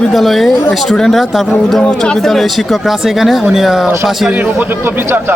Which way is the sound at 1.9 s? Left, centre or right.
Centre.